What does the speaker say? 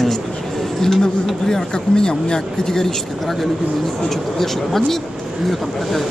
Или, например, как у меня категорически дорогая любимая не хочет вешать магнит, у нее там какая-то.